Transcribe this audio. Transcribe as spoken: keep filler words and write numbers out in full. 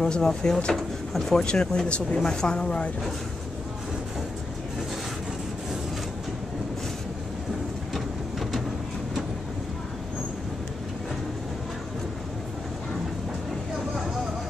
Roosevelt Field. Unfortunately, this will be my final ride.